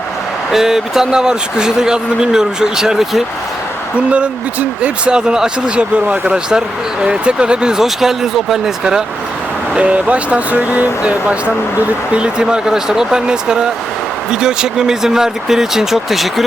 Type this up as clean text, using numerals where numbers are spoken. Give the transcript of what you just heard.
Bir tane daha var şu köşedeki, adını bilmiyorum, şu içerideki. Bunların bütün hepsi adına açılış yapıyorum arkadaşlar. Tekrar hepiniz hoş geldiniz Opel Nescar'a. Baştan söyleyeyim, baştan belirteyim arkadaşlar. Opel Nescar'a video çekmeme izin verdikleri için çok teşekkür